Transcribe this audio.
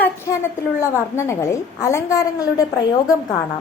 ആഖ്യാനത്തിലുള്ള വർണ്ണനകളിൽ അലങ്കാരങ്ങളുടെ പ്രയോഗം കാണാം.